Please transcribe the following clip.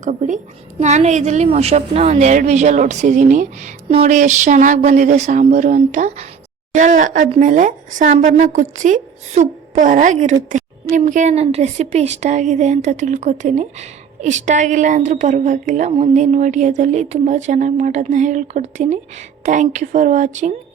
ಬಿಡಿ. ನಾನು ಇದರಲ್ಲಿ ಮೊಸಪ್ಪನ್ನ ಒಂದೆರಡು ವಿಷಲ್ ಹೊಡ್ಸಿದ್ದೀನಿ. ನೋಡಿ, ಎಷ್ಟು ಚೆನ್ನಾಗಿ ಬಂದಿದೆ ಸಾಂಬಾರು ಅಂತ. ವಿಷಲ್ ಆದಮೇಲೆ ಸಾಂಬಾರನ್ನ ಕುದಿಸಿ, ಸೂಪರಾಗಿರುತ್ತೆ. ನಿಮಗೆ ನನ್ನ ರೆಸಿಪಿ ಇಷ್ಟ ಆಗಿದೆ ಅಂತ ತಿಳ್ಕೊತೀನಿ. ಇಷ್ಟ ಆಗಿಲ್ಲ ಅಂದರೂ ಪರವಾಗಿಲ್ಲ, ಮುಂದಿನ ವಿಡಿಯೋದಲ್ಲಿ ತುಂಬ ಚೆನ್ನಾಗಿ ಮಾಡೋದನ್ನ ಹೇಳ್ಕೊಡ್ತೀನಿ. Thank you for watching.